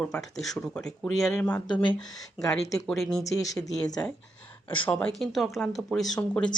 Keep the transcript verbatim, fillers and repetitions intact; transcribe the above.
পাঠাতে শুরু করে। কুরিয়ারের মাধ্যমে গাড়িতে করে নিজে এসে দিয়ে যায়। সবাই কিন্তু অক্লান্ত পরিশ্রম করে।